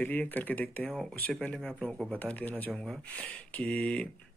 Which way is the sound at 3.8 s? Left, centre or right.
Centre.